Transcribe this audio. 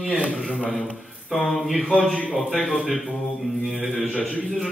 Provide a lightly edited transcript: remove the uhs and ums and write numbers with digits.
Nie, proszę Panią, to nie chodzi o tego typu rzeczy. Widzę, że